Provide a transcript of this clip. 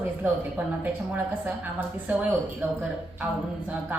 सर्व्हिसला होते, पण त्याच्यामुळं कसं आम्हाला ती सवय होती लवकर आवरून काम.